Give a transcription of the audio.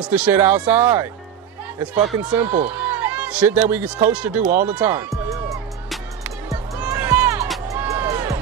The shit outside. It's fucking simple. Shit that we get coached to do all the time.